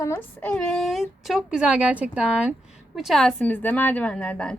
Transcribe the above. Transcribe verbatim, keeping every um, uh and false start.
Evet, çok güzel gerçekten. Bu Chelsea'miz de merdivenlerden.